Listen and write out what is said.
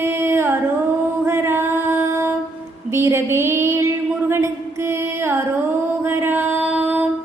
அரோகரா. வீரவேல் முருகனுக்கு அரோகரா.